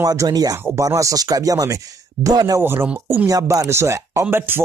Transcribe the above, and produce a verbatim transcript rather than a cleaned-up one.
Wajoin yɛ a ɔba no asubscribe ama me. Bɔɔl na ɛwɔ hɔ nom, womia baa no so a ɔmbɛtoɔ.